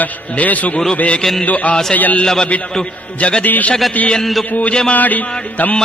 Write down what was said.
ಲೇಸು ಗುರು ಬೇಕೆಂದು ಆಸೆಯೆಲ್ಲವ ಬಿಟ್ಟು ಜಗದೀಶ ಗತಿ ಎಂದು ಪೂಜೆ ಮಾಡಿ ತಮ್ಮ.